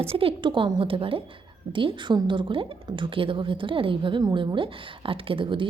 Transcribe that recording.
থেকে একটু কম হতে পারে। দিয়ে সুন্দর করে ঢুকিয়ে দেবো ভেতরে, আর এইভাবে মুড়ে মুড়ে আটকে দেবো। দিয়ে।